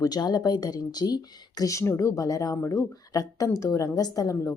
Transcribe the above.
భుజాలపై ధరించి కృష్ణుడు, బలరాముడు రక్తంతో రంగస్థలంలో.